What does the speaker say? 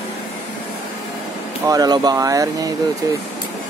Oh, ada lubang airnya itu cuy.